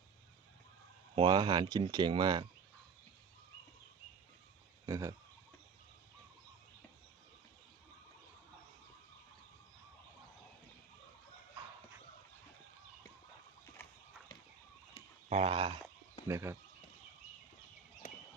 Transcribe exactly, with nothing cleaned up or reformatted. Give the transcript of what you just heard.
หัวอาหารกินเก่งมาก นะครับ ปลา นะครับ